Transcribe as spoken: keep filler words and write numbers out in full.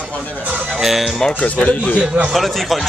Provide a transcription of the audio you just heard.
And Marcus, what do you do? Quality control.